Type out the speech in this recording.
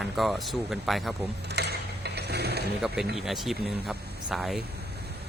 ก็สู้กันไปครับผม อันนี้ก็เป็นอีกอาชีพหนึ่งครับ สาย